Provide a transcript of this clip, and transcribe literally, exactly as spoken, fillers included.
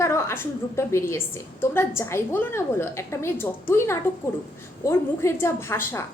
আসল রূপটা বেরিয়ে এসছে। তোমরা যাই বলো না বলো, একটা মেয়ে যতই নাটক করুক, ওর মুখের যা ভাষা।